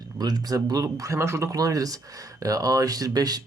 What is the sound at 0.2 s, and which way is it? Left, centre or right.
Speech, right.